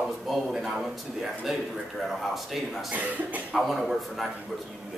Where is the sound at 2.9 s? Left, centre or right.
Right.